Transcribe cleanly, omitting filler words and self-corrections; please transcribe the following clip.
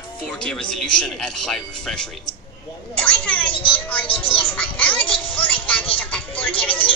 4K resolution at high refresh rates. So I primarily game on the PS5, and I want to take full advantage of that 4K resolution.